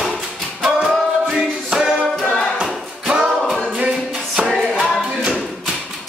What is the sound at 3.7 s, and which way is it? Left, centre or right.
Music, centre.